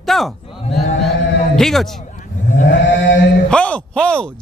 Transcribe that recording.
ତ ଠିକ ଅଛି, ହଉ ହଉ।